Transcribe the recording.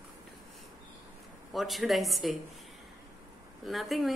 What should I say? Nothing.